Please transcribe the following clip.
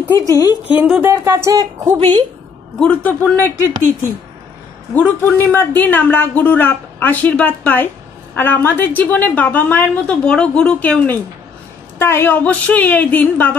তিথিটি হিন্দুদের কাছে খুবই গুরুত্বপূর্ণ একটি তিথি। গুরু পূর্ণিমার দিন আমরা গুরুর আশীর্বাদ পাই, আর আমাদের জীবনে বাবা মায়ের মতো বড় গুরু কেউ নেই। তাই অবশ্যই এই দিন বাবা